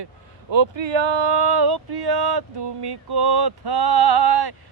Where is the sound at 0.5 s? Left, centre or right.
Right.